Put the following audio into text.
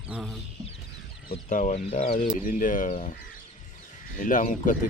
கொத்தா வந்தால் அது ഇതിൻ്റെ நில அமுக்கத்துக்கு.